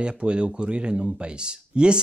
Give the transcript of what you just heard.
Puede ocurrir en un país. Y ese